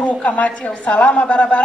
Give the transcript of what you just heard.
Kamati ya usalama barabarani.